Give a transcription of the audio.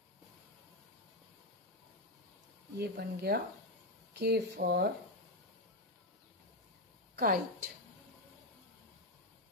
ये बन गया K for kite.